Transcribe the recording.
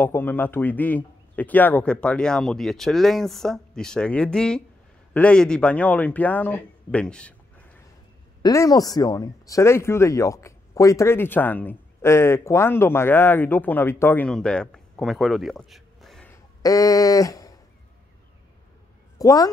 Come Matuidi, è chiaro che parliamo di eccellenza, di Serie D, lei è di Bagnolo in piano? Sì. Benissimo. Le emozioni, se lei chiude gli occhi, quei 13 anni, quando magari dopo una vittoria in un derby, come quello di oggi, quando